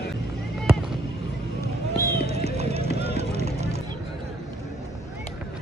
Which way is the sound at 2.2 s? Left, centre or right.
Right.